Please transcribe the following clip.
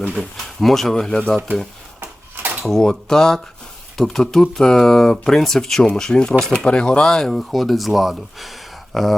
Може виглядати от так. Тобто тут принцип в чому? Що він просто перегорає, виходить з ладу.